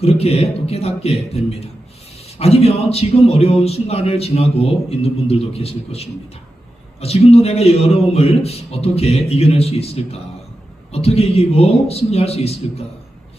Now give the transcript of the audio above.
그렇게 또 깨닫게 됩니다. 아니면 지금 어려운 순간을 지나고 있는 분들도 계실 것입니다. 지금도 내가 이 어려움을 어떻게 이겨낼 수 있을까? 어떻게 이기고 승리할 수 있을까?